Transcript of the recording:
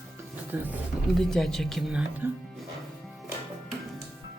Тут у нас дитяча кімната.